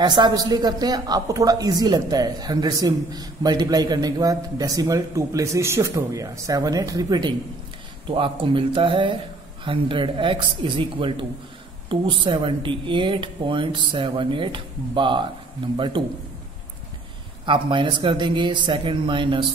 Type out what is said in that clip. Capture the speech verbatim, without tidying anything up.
ऐसा आप इसलिए करते हैं, आपको थोड़ा इजी लगता है। हंड्रेड से मल्टीप्लाई करने के बाद decimal two places shift हो गया, seven eight repeating, तो आपको मिलता है hundred x is equal to two seventy eight point seven eight bar. Number two, आप माइनस कर देंगे, सेकंड माइनस।